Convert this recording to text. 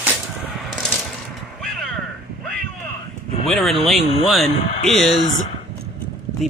Winner, lane 1. The winner in lane 1 is the